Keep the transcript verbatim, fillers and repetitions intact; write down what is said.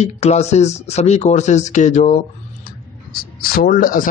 Classes, सभी courses के जो सोल्ड।